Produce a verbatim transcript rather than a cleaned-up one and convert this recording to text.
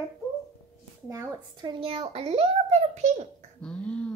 Purple. Now it's turning out a little bit of pink. Mm.